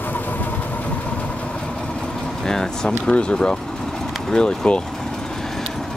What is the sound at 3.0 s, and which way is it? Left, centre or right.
Speech, centre.